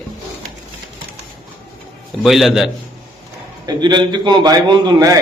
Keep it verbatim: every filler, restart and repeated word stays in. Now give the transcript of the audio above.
বইলা দেন। এই দুইটা যদি কোনো ভাই বন্ধু নেয়।